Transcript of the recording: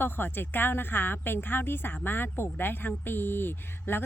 ข79 นะคะ เป็นข้าวที่สามารถปลูกได้ทั้งปี แล้ว